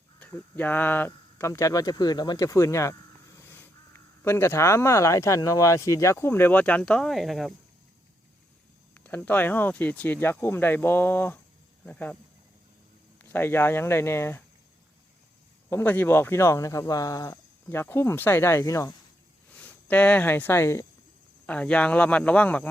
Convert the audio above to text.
ถืกยากำจัดวัชพืชแล้วมันจะฟื้นยาก เพิ่นก็ถามมาหลายท่านเนาะว่าฉีดยาคุมได้บ่จารย์ต้อยนะครับ จารย์ต้อยเฮาฉีดยาคุมได้บ่นะครับ ใส่ยาหยังได้แน่ ผมก็สิบอกพี่น้องนะครับ ว่ายาคุมใส่ได้พี่น้อง แต่ให้ใส่อย่างระมัดระวัง